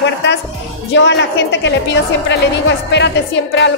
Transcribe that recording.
Puertas. Yo a la gente que le pido siempre le digo, espérate siempre algo.